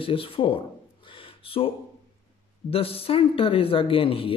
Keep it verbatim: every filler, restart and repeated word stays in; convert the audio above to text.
Is four. So the center is again here.